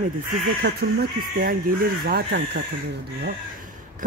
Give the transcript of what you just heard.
Size katılmak isteyen gelir zaten katılır diyor.